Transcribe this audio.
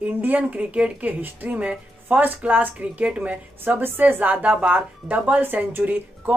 Indian cricket के history में first class cricket में सबसे ज्यादा बार डबल सेंचुरी।